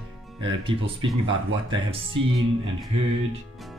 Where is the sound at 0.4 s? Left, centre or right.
Centre.